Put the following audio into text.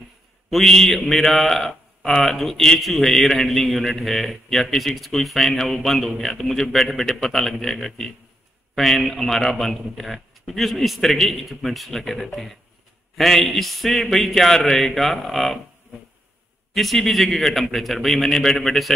कोई मेरा जो AHU है, air handling unit है, या किसी कोई फ़ैन है वो बंद हो गया, तो मुझे बैठे बैठे पता लग जाएगा कि फ़ैन हमारा बंद हो गया है, क्योंकि उसमें इस तरह के इक्विपमेंट्स लगे रहते हैं। इससे भाई क्या रहेगा, किसी भी जगह का टेम्परेचर भाई मैंने बैठे बैठे।